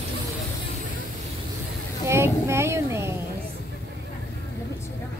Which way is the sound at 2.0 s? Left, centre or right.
Centre.